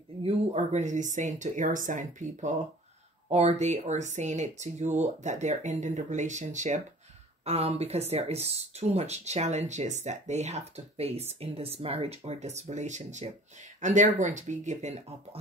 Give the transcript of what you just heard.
You are going to be saying to air sign people, or they are saying it to you, that they're ending the relationship because there is too much challenges that they have to face in this marriage or this relationship. And they're going to be giving up.